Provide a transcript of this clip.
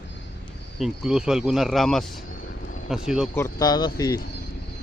Incluso algunas ramas han sido cortadas y